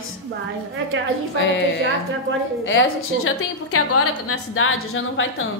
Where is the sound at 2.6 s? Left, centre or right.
Left.